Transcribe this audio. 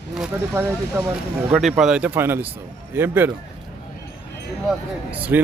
1.10 అయితే ఇస్తాం అనుకున్నా. 1.10 అయితే ఫైనల్ ఇస్తావు. ఏం పేరు? శ్రీనివాస్ రెడ్డి.